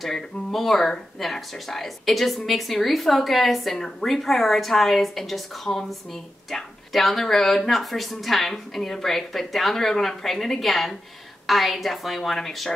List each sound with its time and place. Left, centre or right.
0.0 s speech: centre
5.7 s speech: left
6.5 s speech: centre